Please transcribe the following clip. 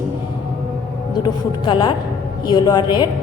দুটো food colour, yellow আর red.